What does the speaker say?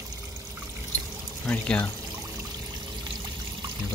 Where'd he go?